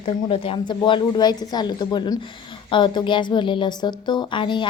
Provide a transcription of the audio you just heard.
पतंग उडवते. आमचा बॉल उडवायचं चालू होतं बलून, तो गॅस भरलेला असतो तो आणि.